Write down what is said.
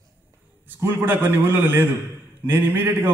School కూడా కొన్ని ఊళ్ళలో లేదు. నేను ఇమీడియట్గా